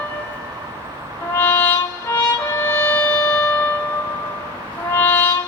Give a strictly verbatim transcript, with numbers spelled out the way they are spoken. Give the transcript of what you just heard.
(no speech)